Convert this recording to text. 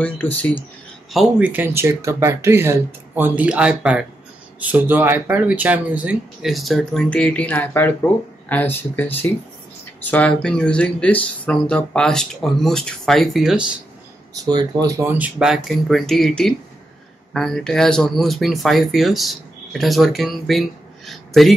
Going to see how we can check the battery health on the iPad. So the iPad which I'm using is the 2018 iPad Pro, as you can see. So I've been using this from the past almost 5 years. So it was launched back in 2018 and it has almost been 5 years. It has working been very